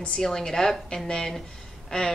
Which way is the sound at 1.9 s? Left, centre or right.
Centre.